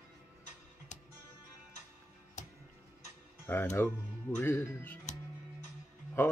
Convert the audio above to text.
I know his.